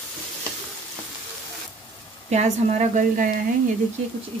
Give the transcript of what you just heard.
प्याज हमारा गल गया है, ये देखिए कुछ।